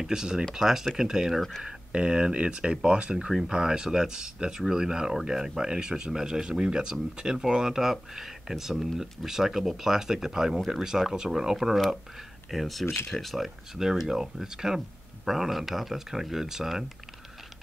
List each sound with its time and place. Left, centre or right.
0.0 s speech: centre
3.3 s speech: centre
12.8 s speech: left
13.1 s speech: centre
13.7 s speech: centre